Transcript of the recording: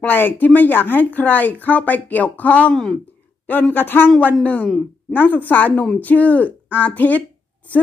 ลกๆที่ไม่อยากให้ใครเข้าไปเกี่ยวข้อง จนกระทั่งวันหนึ่ง นักศึกษาหนุ่มชื่ออาทิตย์